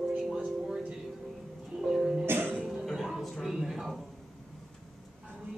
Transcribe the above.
Pretty much warranted. Okay, let's try now.